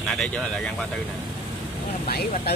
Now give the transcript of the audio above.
Nãy để chỗ này là gang 34 nè. 27 34.